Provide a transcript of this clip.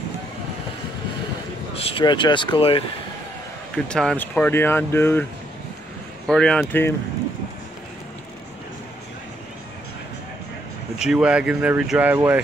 Stretch Escalade. Good times. Party on, dude. Party on, team. A G-Wagon in every driveway.